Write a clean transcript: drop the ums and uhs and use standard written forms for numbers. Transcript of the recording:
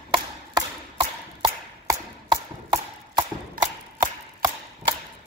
(no speech)